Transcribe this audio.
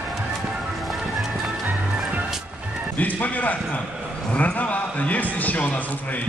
Ведь помирать нам рановато, есть еще у нас в Украине.